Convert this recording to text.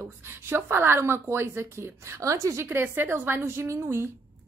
Deixa eu falar uma coisa aqui. Antes de crescer, Deus vai nos diminuir.